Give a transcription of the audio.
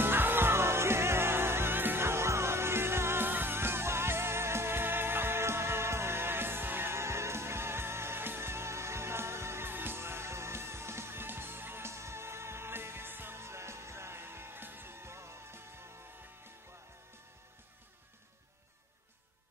I'm walking on the wire. I'm not a lonely soul, not a fool, I know. Maybe sometimes I need to walk upon the wire.